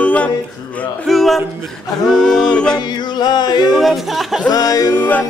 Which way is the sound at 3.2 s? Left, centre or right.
Left.